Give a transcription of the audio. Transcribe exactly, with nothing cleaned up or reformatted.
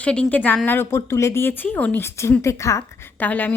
শেডিংকে জানলার ওপর তুলে দিয়েছি, ও নিশ্চিন্তে খাক, তাহলে আমি।